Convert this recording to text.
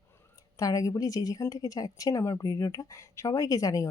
তার আগে বলি, যে যেখান থেকে যাচ্ছেন আমার ভিডিওটা সবাইকে জানাই।